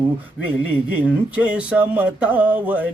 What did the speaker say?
వెలిగించే సమతావని.